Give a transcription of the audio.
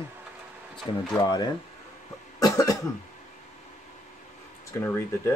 It's going to draw it in. It's going to read the